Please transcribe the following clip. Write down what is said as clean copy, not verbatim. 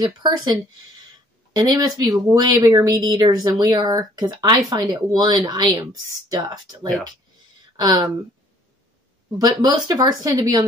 A person, and they must be way bigger meat eaters than we are, because I find at one, I am stuffed. Like, but most of ours tend to be on